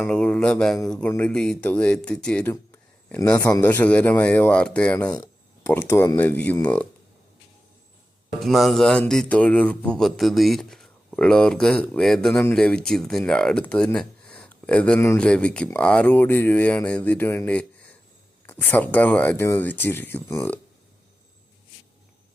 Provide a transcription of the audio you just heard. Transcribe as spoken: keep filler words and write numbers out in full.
ആളുകളുടെ ബാങ്ക് അക്കൗണ്ടിൽ ഈ തുക എത്തിച്ചേരും എന്ന സന്തോഷകരമായ വാർത്തയാണ് പുറത്തു വന്നിരിക്കുന്നത്. മഹാത്മാഗാന്ധി തൊഴിലുറപ്പ് പദ്ധതിയിൽ ഉള്ളവർക്ക് വേതനം ലഭിച്ചിരുന്നില്ല. അടുത്തതിന് വേതനം ലഭിക്കും. ആറ് കോടി രൂപയാണ് ഇതിനു വേണ്ടി സർക്കാർ അനുവദിച്ചിരിക്കുന്നത്.